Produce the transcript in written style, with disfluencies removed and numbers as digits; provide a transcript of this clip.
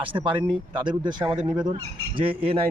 আসতে পারেননি তাদের উদ্দেশ্যে আমাদের নিবেদন যে A9।